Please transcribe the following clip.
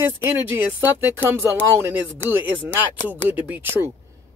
This energy and something comes along and it's good, it's not too good to be true.